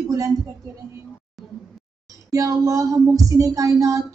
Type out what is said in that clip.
बुलंद करते रहें। या अल्लाह, हम मोहसिन कायनात।